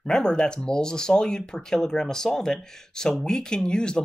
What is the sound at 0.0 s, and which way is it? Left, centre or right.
Speech, centre.